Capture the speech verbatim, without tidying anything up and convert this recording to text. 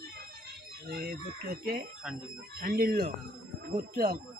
এই গোত্র হচ্ছে শাণ্ডিল্য। শাণ্ডিল্য গোত্র।